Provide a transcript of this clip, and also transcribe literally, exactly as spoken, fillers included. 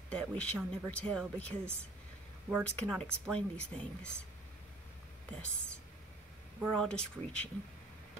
That we shall never tell because words cannot explain these things. This, we're all just reaching.